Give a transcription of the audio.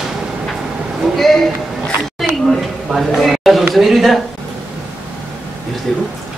Okay. जोर से मेरी इधर। इधर देखो।